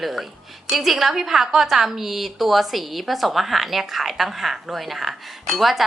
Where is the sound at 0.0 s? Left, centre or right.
Centre.